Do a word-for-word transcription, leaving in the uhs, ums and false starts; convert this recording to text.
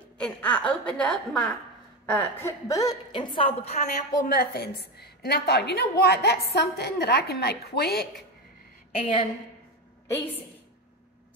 And I opened up my uh, cookbook and saw the pineapple muffins. And I thought, you know what? That's something that I can make quick and easy.